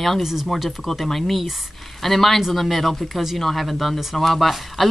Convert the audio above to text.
Youngest is more difficult than my niece. And then mine's in the middle because, you know, I haven't done this in a while. But I